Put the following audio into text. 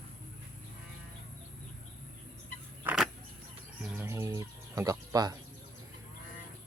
May hagak pa.